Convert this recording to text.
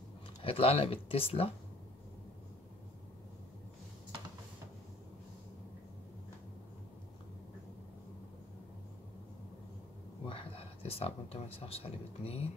هيطلع لنا بالتسلا. 1 على 9.87 -2.